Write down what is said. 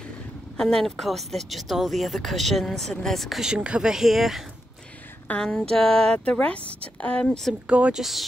And then of course there's just all the other cushions, and there's a cushion cover here. And the rest, some gorgeous